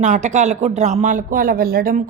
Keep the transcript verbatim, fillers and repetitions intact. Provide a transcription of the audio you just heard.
నాటకాలకు, డ్రామాలకు అలా వెళ్ళడం.